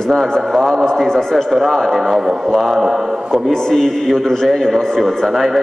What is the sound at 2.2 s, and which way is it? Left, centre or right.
Speech, centre.